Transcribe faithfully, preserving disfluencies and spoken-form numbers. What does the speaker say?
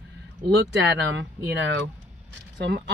Looked at them, you know. So I'm